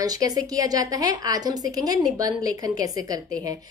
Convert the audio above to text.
कैसे किया जाता है, आज हम सीखेंगे निबंध लेखन कैसे करते हैं।